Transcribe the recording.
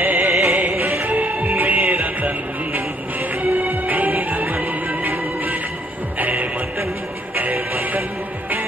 मेरा तन मेरा मन, ऐ वतन ऐ वतन।